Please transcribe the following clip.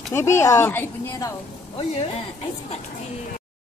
Maybe Ni I punya tau. Oh ya? Yeah. I start.